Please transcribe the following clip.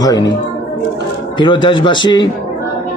হয়নি। প্রিয় দেশবাসী,